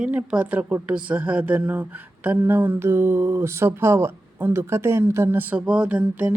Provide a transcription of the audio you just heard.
ಏನೇ ಪಾತ್ರ ಕೊಟ್ಟರೂ ಸಹ ಅದನ್ನು ತನ್ನ ಒಂದು ಸ್ವಭಾವ, ಒಂದು ಕಥೆಯನ್ನು ತನ್ನ ಸ್ವಭಾವದಂತೆಯೇ.